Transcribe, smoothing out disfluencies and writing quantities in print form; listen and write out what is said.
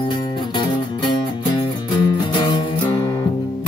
(no speech)